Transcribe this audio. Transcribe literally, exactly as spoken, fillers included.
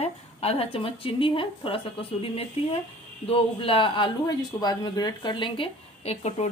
आधा चम्मच चीनी है, थोड़ा सा कसूरी मेथी है, दो उबला आलू है जिसको बाद में ग्रेट कर लेंगे, एक कटोरी।